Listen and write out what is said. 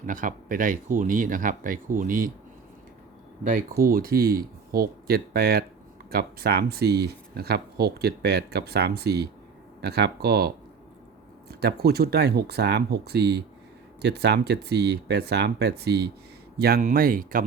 นะครับ ไปได้คู่นี้นะครับ ได้คู่นี้ ได้คู่ที่ 6 7 8 กับ 3 4 นะครับ 6 7 8 กับ 3 4 นะครับ ก็จับคู่ชุดได้ 6 3 6 4 7 3 7 4 8 3 8 4 ยังไม่กำ